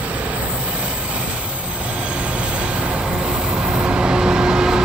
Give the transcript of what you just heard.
(no speech)